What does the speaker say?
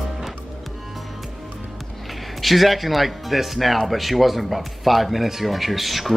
She's acting like this now, but she wasn't about 5 minutes ago when she was screaming.